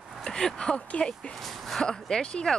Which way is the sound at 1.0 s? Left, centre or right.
Left.